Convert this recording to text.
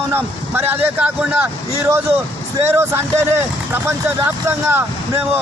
ఉన్నాం. మరి అదే కాకుండా ఈరోజు స్వేరోస్ అంటేనే ప్రపంచవ్యాప్తంగా మేము